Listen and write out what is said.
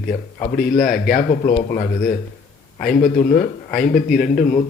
அப்படி இல்லை, கேப் அப்பில் ஓப்பன் ஆகுது. 51 52.